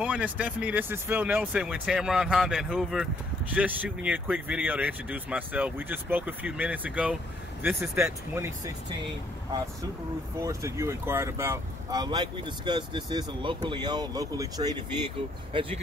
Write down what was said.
Morning, Stephanie. This is Phil Nelson with Tameron Honda and Hoover. Just shooting you a quick video to introduce myself. We just spoke a few minutes ago. This is that 2016 Subaru Forester you inquired about. Like we discussed, this is a locally owned, locally traded vehicle. As you can